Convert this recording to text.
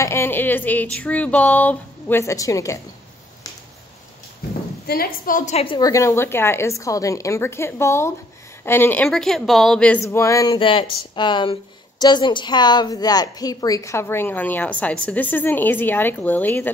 And it is a true bulb with a tunicate. The next bulb type that we're going to look at is called an imbricate bulb. And an imbricate bulb is one that doesn't have that papery covering on the outside. So this is an Asiatic lily that